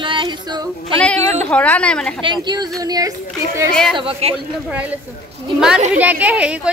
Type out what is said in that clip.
লৈ আহিছো। মানে এইবোৰ ধৰা নাই মানে। Thank you junior teachers চবকে। ভৰাই লৈছো। ইমান ধুনীয়াকে হেৰি।